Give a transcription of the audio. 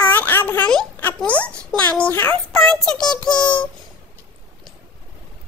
और अब हम अपने नानी हाउस पहुंच चुके थे।